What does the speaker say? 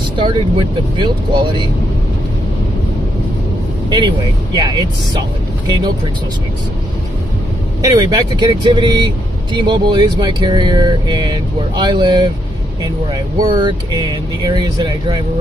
Started with the build quality. Anyway, yeah, it's solid. Okay, no crinks, no swings. Anyway, back to connectivity. T-Mobile is my carrier, and where I live and where I work and the areas that I drive